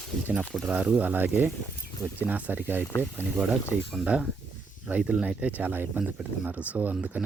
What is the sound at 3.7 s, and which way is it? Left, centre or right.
Speech, centre.